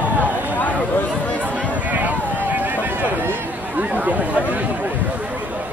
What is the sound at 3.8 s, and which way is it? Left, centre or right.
Chatter, right.